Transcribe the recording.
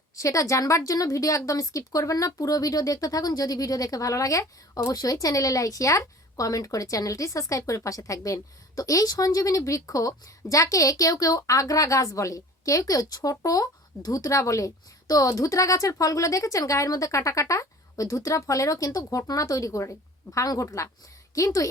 সেটা জানবার জন্য ভিডিও একদম স্কিপ করবেন না, পুরো ভিডিও দেখতে থাকুন। যদি ভিডিও দেখে ভালো লাগে অবশ্যই চ্যানেলে like, share, comment করে চ্যানেলটি সাবস্ক্রাইব করে পাশে থাকবেন। তো এই সঞ্জীবনী বৃক্ষ, যাকে কেউ কেউ আগ্রা গাছ বলে, কেউ কেউ ছোট ধুতরা বলে। তো ধুতরা গাছের ফলগুলো দেখেছেন, গায়ের মধ্যে কাটা কাটা, ওই ধুতরা ফলেরও কিন্তু ঘটনা তৈরি করে, ভাঙ ঘটনা। কিন্তু